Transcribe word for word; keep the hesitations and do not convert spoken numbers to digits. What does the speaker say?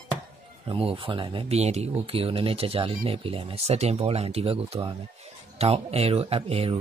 Remote ကိုဖွင့်လိုက်မယ်ပြီးရင်ဒီ OK ကိုနည်းနည်းကြာကြာလေးနှိပ်ပေးလိုက်မယ်။ Setting ပေါ်လာရင်ဒီဘက်ကိုသွားမယ်။ Down arrow, up arrow.